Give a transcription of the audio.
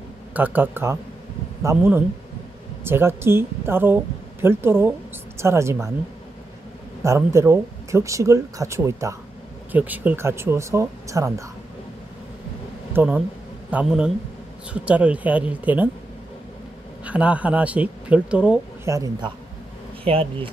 각각각 나무는 제각기 따로 별도로 자라지만 나름대로 격식을 갖추고 있다. 격식을 갖추어서 자란다. 또는 나무는 숫자를 헤아릴 때는 하나하나씩 별도로 헤아린다. 헤아릴.